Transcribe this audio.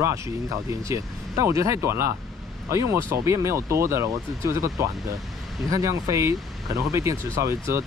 Rush 樱桃天线，但我觉得太短了啊，因为我手边没有多的了，我只就这个短的。你看这样飞可能会被电池稍微遮。